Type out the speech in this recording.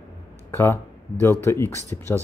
К дельта X деп.